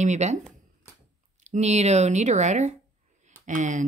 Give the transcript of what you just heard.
Amy Ben, Nito Niederreiter, and